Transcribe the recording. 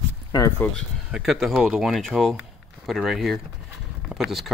All right, folks, I cut the hole, the 1-inch hole. I put it right here. I put this